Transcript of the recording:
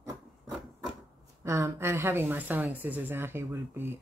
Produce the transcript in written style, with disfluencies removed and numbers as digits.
And having my sewing scissors out here would be